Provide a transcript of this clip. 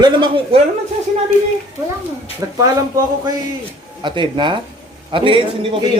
Wala naman siya sinabi niya. Wala mo. Nagpaalam po ako kay Ate Edna? Ate Eds, hindi mo pwede.